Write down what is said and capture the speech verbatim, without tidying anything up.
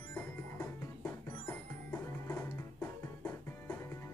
(no speech)